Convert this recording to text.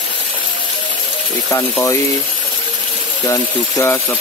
Ikan koi dan juga.